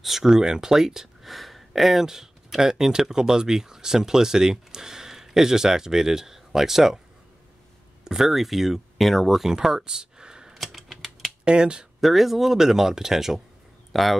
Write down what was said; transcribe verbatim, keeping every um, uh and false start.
Screw and plate, and uh, in typical Busbi simplicity, it's just activated like so. Very few inner working parts, and there is a little bit of mod potential. I